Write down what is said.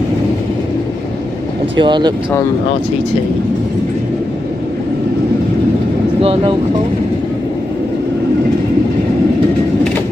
Until I looked on RTT. It's got a local.